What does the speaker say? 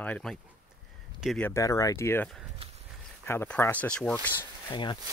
It might give you a better idea of how the process works. Hang on.